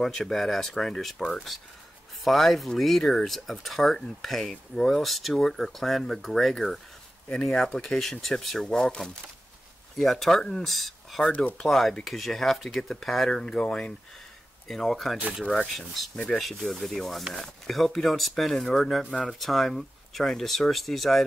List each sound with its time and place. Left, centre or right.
0.0 s speech: centre
11.2 s speech: left
11.6 s speech: centre